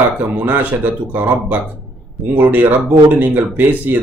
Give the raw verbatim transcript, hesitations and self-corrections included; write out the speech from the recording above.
முனாஷதத்துக ரப்பக், உங்களுடைய ரப்போடு நீங்கள் பேசியது.